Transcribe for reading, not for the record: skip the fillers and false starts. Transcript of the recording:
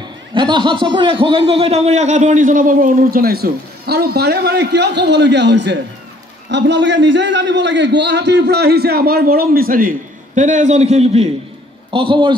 এটা হাত চাপৰি খগেন গগৈ ডাঙৰীয়াক আদৰণি জনাব অনুৰোধ জনাইছোঁ। আৰু বাৰে বাৰে কিয় ক'বলগীয়া হৈছে আপোনালোকে নিজেই জানিব লাগে। গুৱাহাটীৰ পৰা আহিছে আমাৰ মৰম বিচাৰি তেনে এজন শিল্পী অসমৰ।